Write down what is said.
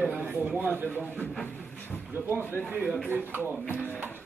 Pour moi, c'est bon. Je pense les deux, plus trop, mais.